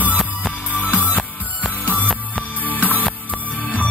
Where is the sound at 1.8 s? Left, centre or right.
Left.